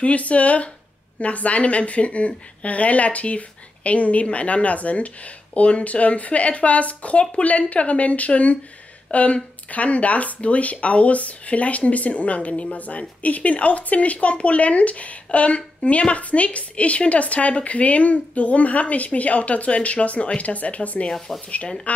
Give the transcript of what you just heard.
Füße nach seinem Empfinden relativ eng nebeneinander sind. Und für etwas korpulentere Menschen kann das durchaus vielleicht ein bisschen unangenehmer sein. Ich bin auch ziemlich korpulent. Mir macht's nichts. Ich finde das Teil bequem. Darum habe ich mich auch dazu entschlossen, euch das etwas näher vorzustellen.